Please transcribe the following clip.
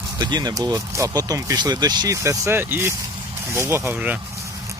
Тоді не було. А потім пішли дощі, те все, і волога вже.